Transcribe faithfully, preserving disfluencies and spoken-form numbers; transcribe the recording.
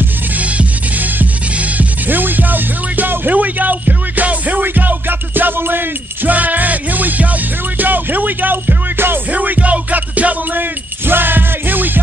Here we go, here we go, here we go, here we go, here we go. Got the devil in drag. Here we go, here we go, here we go, here we go, here we go. Got the devil in drag. Here we go.